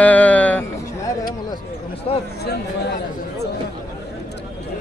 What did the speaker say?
مش معايا بقى والله يا مصطفى.